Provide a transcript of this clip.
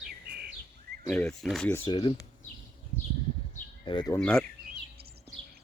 Evet, nasıl gösterelim? Evet, onlar.